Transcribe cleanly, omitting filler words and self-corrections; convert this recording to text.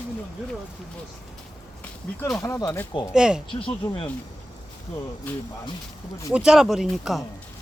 여기는 여러 뭐 미끄럼 하나도 안 했고 네. 질소 주면 그 많이 커버리니까. 옷 자라 버리니까.